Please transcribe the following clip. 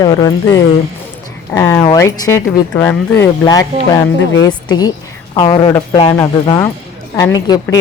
அவர் வந்து white shirt with வந்து black வந்து வேஷ்டி, அவரோட பிளான் அதுதான். அன்றைக்கி எப்படி.